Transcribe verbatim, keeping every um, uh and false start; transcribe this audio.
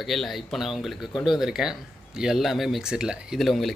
வகையில் இப்போ நான் உங்களுக்கு கொண்டு வந்திருக்கேன் எல்லாமே மிக்சடில். இதில் உங்களுக்கு.